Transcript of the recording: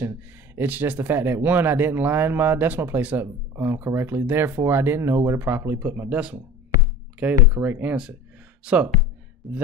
It's just the fact that, one, I didn't line my decimal place up correctly. Therefore, I didn't know where to properly put my decimal. Okay, the correct answer. So